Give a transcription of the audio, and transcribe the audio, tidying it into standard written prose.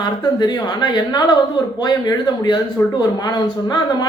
அர்த்தம் தெரியும், ஆனா என்னால வந்து ஒரு போயம் எழுத முடியாதுன்னு சொல்லிட்டு ஒரு மாணவன் சொன்னா, அந்த